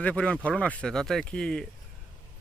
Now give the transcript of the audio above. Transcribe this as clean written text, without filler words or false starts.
যে পরিমাণ ফলন আসছে তাতে কি?